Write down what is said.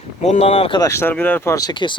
Bundan arkadaşlar birer parça kesip